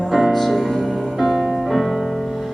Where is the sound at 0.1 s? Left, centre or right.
Centre.